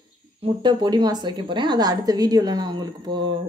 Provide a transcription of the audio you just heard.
முட்டை பொடி மாசு வைக்க போகிறேன். அதை அடுத்த வீடியோவில் நான் உங்களுக்கு.